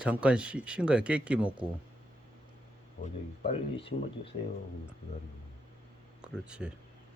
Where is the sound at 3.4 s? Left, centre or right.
Left.